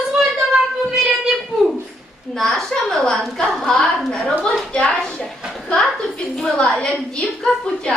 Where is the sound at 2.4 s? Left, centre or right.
Centre.